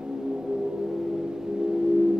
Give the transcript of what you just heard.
(no speech)